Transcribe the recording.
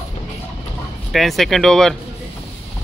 10 second over.